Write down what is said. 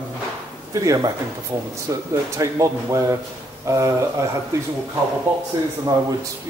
Video mapping performance at Tate Modern, where I had these all cardboard boxes, and I would,